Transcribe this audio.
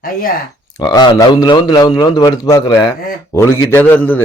ஐயா. நவுந்து நவுந்து நவுந்து நவுந்து படுத்து பார்க்குறேன், ஒழுகிட்டே தான் இருந்தது.